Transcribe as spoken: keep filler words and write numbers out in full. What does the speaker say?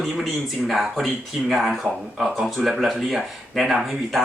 นี้มันดีจริงๆนะ พอดีทีมงานของเอ่อกองจูแลบ o ราทอรี่แนะนำให้วีต้า